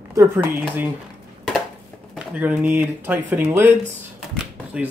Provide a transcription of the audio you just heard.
They're pretty easy. You're going to need tight fitting lids. So these